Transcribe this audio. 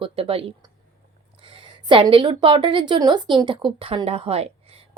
করতে পারি। স্যান্ডেলউড পাউডারের জন্য স্কিনটা খুব ঠান্ডা হয়।